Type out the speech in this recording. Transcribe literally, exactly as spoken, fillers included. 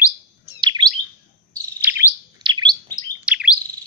(no speech)